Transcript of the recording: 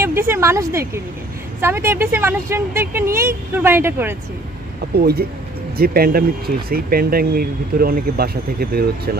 এফডিসির মানুষদেরকে নিয়ে। তো আমি তো এফডিসির মানুষজনদেরকে নিয়েই কুরবানিটা করেছি। আপু, ওই যে প্যান্ডামিক চলছে, এই প্যান্ডামিকের ভিতরে অনেকে বাসা থেকে বেরোচ্ছে না।